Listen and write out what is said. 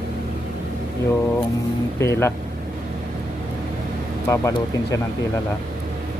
Yung tela. Babalutin siya ng tela lahat.